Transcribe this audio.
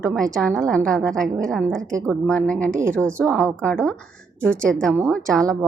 To my channel Anuradha రఘువీర్. అందరికీ good morning అండి. ఈరోజు అవకాడో జ్యూస్ చేద్దాము. చాలా.